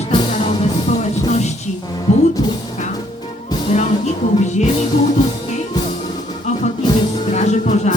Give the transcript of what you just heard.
Sztandarowe społeczności Pułtuska, rolników ziemi pułtuskiej, Ochotniczych Straży Pożarnych.